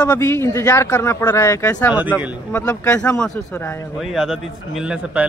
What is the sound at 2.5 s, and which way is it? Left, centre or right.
Speech, centre.